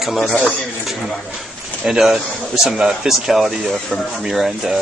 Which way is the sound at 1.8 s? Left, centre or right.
Centre.